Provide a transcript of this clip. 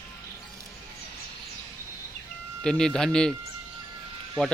त्यांनी धान्य.